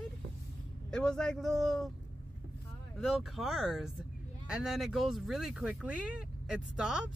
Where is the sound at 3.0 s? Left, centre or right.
Centre.